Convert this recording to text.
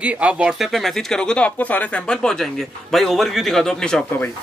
आप व्हाट्सएप पे मैसेज करोगे तो आपको सारे सैंपल पहुंच जाएंगे। भाई ओवरव्यू दिखा दो अपनी शॉप का भाई।